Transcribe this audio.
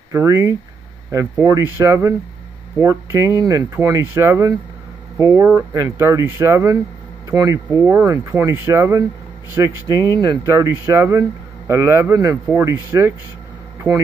3 and 47, 14 and 27, 4 and 37, 24 and 27, 16 and 37, 11 and 46, 20.